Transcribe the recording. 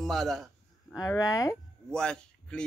Mother. All right. Wash, clean.